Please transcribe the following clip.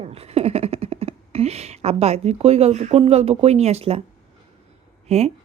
আব্বা, তুমি কই গল্প, কোন গল্প কই নিয়ে আসলা? হ্যাঁ।